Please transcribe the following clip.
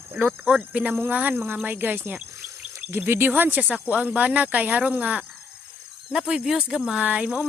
Lutod pinamungahan, mga my guys, niya. Gibidyuhan siya sa kuang bana kay harom nga napoy views gamay mao.